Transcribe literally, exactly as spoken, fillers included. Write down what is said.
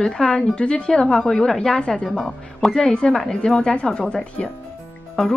它你直接贴的话会有点压下睫毛，我建议先把那个睫毛夹翘之后再贴。呃，如。